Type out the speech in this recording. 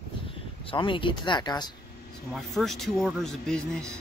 So I'm gonna get to that, guys. So my first two orders of business.